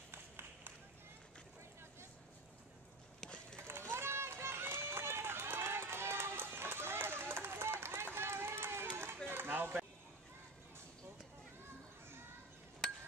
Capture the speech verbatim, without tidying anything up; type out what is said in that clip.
Now.